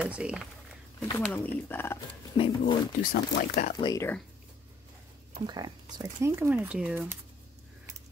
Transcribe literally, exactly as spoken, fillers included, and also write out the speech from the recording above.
Busy. I think I'm gonna leave that. Maybe we'll do something like that later. Okay, so I think I'm gonna do